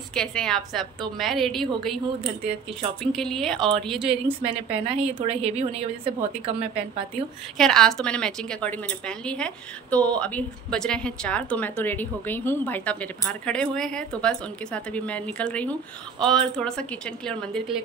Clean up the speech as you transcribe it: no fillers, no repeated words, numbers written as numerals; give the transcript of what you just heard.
कैसे हैं आप सब? तो मैं रेडी हो गई हूँ धनतेरस की शॉपिंग के लिए और ये जो इयरिंग्स मैंने पहना है ये थोड़ा हेवी होने की वजह से बहुत ही कम मैं पहन पाती हूँ। खैर आज तो मैंने मैचिंग के अकॉर्डिंग मैंने पहन ली है। तो अभी बज रहे हैं 4, तो मैं तो रेडी हो गई हूँ। भाई साहब मेरे बाहर खड़े हुए हैं, तो बस उनके साथ अभी मैं निकल रही हूँ और थोड़ा सा किचन के लिए और मंदिर के लिए।